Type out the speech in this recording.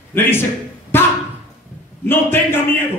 Le dice, pa, no tenga miedo.